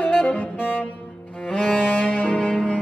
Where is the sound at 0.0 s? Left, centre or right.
Left.